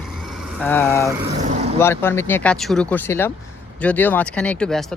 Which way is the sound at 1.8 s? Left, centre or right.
Centre.